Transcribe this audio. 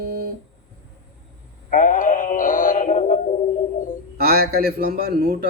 আ এক আলিফ লম্বা, নুটা।